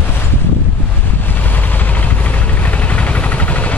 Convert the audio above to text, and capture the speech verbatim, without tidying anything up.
(no speech)